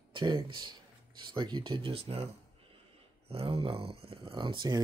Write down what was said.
Tiggs, just like you did just now. I don't know. I don't see any.